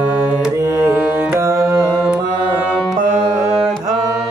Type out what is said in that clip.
रे ग म प ध।